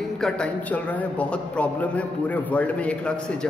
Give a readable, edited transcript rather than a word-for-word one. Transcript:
का टाइम चल रहा है, बहुत प्रॉब्लम है पूरे वर्ल्ड में। 1 लाख से।